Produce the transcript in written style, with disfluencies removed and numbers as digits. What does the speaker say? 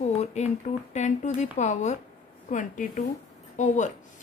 4 into 10 to the power 22 over.